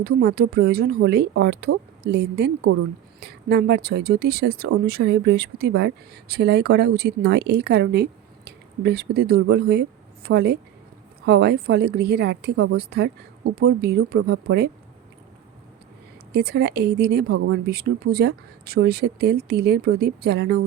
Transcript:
শুধুমাত্র প্রয়োজন হলেই অর্থ লেনদেন করুন। নাম্বার 6, জ্যোতিষশাস্ত্র অনুসারে বৃহস্পতিবার সেলাই করা উচিত নয়। এই কারণে বৃহস্পতি দুর্বল হওয়ায় ফলে গৃহের আর্থিক অবস্থার উপর বিরূপ প্রভাব পড়ে। এছাড়া এই দিনে ভগবান বিষ্ণুর পূজা, সরিষার তেল, তিলের প্রদীপ জ্বালানো।